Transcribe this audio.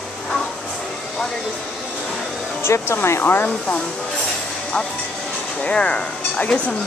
Water just dripped on my arm from up there. I guess I'm